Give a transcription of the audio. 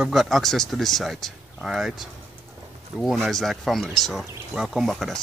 We've got access to this site, alright? The owner is like family, so we'll come back at that.